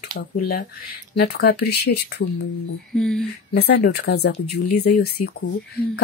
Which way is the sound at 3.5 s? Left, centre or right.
Left.